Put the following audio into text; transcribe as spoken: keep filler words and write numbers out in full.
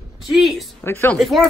Jeez. Like filming. It's one.